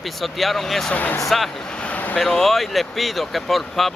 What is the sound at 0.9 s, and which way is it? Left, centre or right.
Speech, left.